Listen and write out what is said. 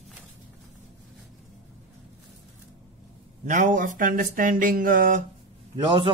Now, after understanding laws